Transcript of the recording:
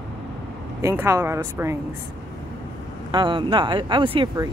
In Colorado Springs. No, I was here for